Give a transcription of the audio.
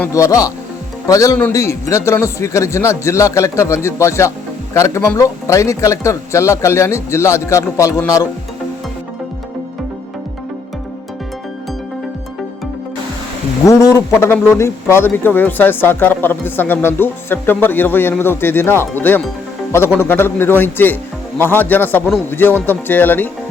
ద్వారా ప్రజల నుండి వినతులను స్వీకరించిన జిల్లా కలెక్టర్ రంజిత్ బాషా. కార్యక్రమంలో ట్రైనీ కలెక్టర్ చల్లా కళ్యాణి, జిల్లా అధికారులు పాల్గొన్నారు. గూడూరు పట్టణంలోని ప్రాథమిక వ్యవసాయ సహకార పరపతి సంఘం నందు సెప్టెంబర్ 28వ తేదీన ఉదయం 11 గంటలకు నిర్వహించే మహాజన సభను విజయవంతం చేయాలని.